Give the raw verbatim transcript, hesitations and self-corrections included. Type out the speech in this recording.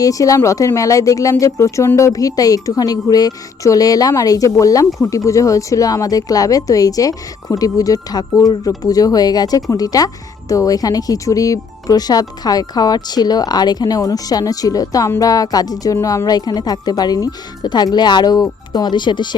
গিয়েছিলাম রথের মেলায়, দেখলাম যে প্রচণ্ড ভিড়, তাই একটুখানি ঘুরে চলে এলাম। আর এই যে বললাম খুঁটি পুজো হয়েছিল আমাদের ক্লাবে, তো এই যে খুঁটি পুজোর ঠাকুর পুজো হয়ে গেছে খুঁটিটা। তো এখানে খিচুড়ি প্রসাদ খাওয়ার ছিল, আর এখানে অনুষ্ঠানও ছিল। তো আমরা কাজের জন্য আমরা এখানে থাকতে পারিনি, তো থাকলে আরও তোমাদের সাথে।